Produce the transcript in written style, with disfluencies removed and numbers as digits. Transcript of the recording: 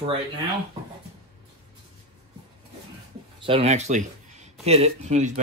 Right now, so I don't actually hit it. Move these back.